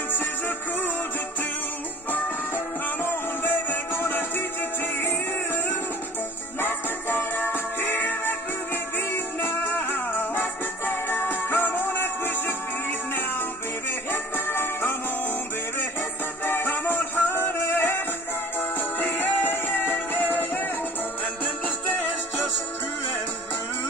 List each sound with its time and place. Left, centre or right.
2.0 s music: left
6.6 s music: left
8.9 s music: left
13.1 s music: left
16.4 s music: left
19.1 s music: left